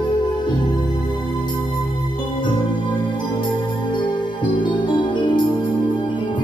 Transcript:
(no speech)